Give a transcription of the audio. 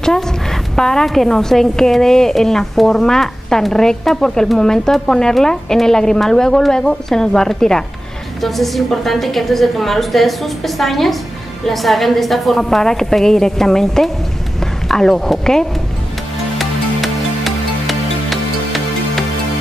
Para que no se quede en la forma tan recta, porque al momento de ponerla en el lagrimal luego, luego se nos va a retirar. Entonces es importante que antes de tomar ustedes sus pestañas las hagan de esta forma para que pegue directamente al ojo, ¿ok?